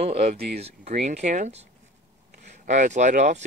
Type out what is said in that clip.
Of these green cans. Alright, let's light it off.